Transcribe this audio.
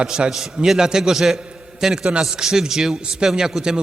Nie dlatego, że ten, kto nas skrzywdził, spełnia ku temu.